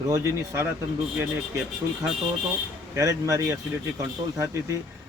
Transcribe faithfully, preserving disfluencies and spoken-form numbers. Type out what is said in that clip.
રોજની સાડા ત્રણ રૂપિયાની એક કેપ્સ્યુલ ખાતો હતો, ત્યારે જ મારી એસિડિટી કંટ્રોલ થતી હતી.